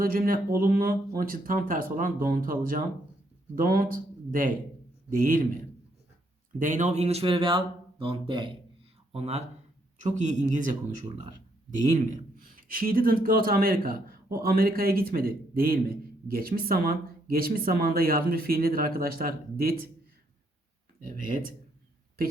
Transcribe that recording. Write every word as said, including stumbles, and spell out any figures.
Cümle olumlu. Onun için tam tersi olan don't alacağım. Don't they? Değil mi? They know English very well. Don't they? Onlar çok iyi İngilizce konuşurlar. Değil mi? She didn't go to America. O Amerika'ya gitmedi. Değil mi? Geçmiş zaman. Geçmiş zamanda yardımcı fiil nedir arkadaşlar? Did. Evet.